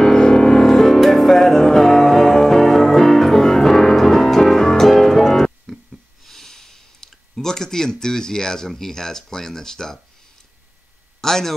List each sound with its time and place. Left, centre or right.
0.0 s music: centre
6.2 s speech: centre
11.1 s a man's voice: centre